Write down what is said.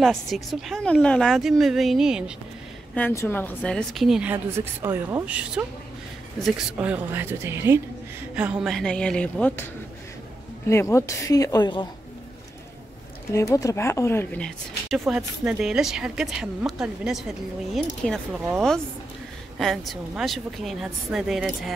بلاستيك، سبحان الله العظيم ما باينينش. ها أنتم الغزالات كاينين هادو 6 اورو، شفتوا 6 اورو هادو دايرين. ها هما هنايا les bottes، les bottes في اورو، les bottes 4 اورو البنات. شوفوا هاد الصناديله شحال كتحمق البنات في هاد اللوين، كاينه في ال rose. ها أنتم شوفوا كاينين هاد الصناديلات.